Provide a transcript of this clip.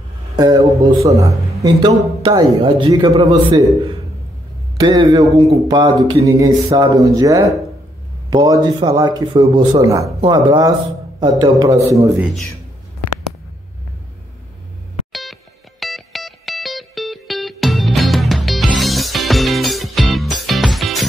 É o Bolsonaro. Então tá aí a dica para você. Teve algum culpado que ninguém sabe onde é? Pode falar que foi o Bolsonaro. Um abraço, até o próximo vídeo.